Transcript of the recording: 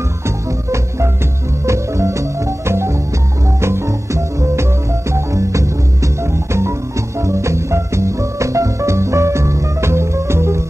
(no speech)